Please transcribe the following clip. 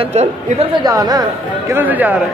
चल इधर से जाना, किधर से जा रहा है?